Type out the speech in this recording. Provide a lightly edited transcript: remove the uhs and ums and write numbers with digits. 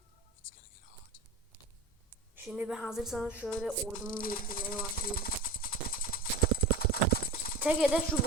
Şimdi ben hazırsanız şöyle ordumu biriktirmeye başlayayım. Tek hedef şu.